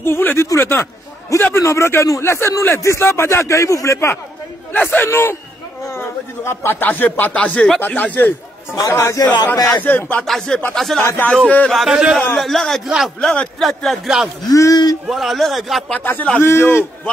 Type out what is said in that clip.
Vous le dites tout le temps. Vous êtes plus nombreux que nous. Laissez-nous les 10 là, pas accueillir, vous ne voulez pas. Laissez-nous. Partagez, partagez, partagez. Partagez, partagez, partagez, partagez la vidéo. L'heure est grave, l'heure est très très grave. Oui. Voilà, l'heure est grave, partagez la vidéo.